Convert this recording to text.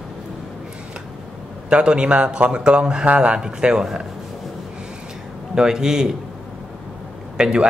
เจ้าตัวนี้มาพร้อมกับกล้อง 5 ล้านพิกเซลฮะ โดยที่เป็น UI